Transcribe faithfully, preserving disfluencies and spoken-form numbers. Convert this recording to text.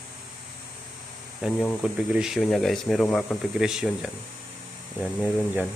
Yan yung configuration niya, guys. Merong mga configuration dyan. Ayan, meron dyan.